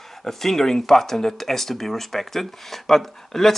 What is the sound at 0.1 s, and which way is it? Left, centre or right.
Speech, centre.